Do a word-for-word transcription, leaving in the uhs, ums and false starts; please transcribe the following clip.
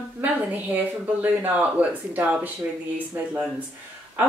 Melanie here from Balloon Artworks in Derbyshire in the East Midlands. I